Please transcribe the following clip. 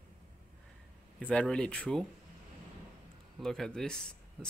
Is that really true? Look at this. The